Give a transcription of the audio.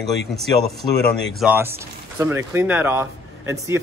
You can see all the fluid on the exhaust. So I'm going to clean that off and see if